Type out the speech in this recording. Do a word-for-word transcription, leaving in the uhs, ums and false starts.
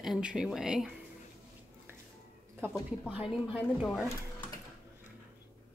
Entryway. A couple people hiding behind the door.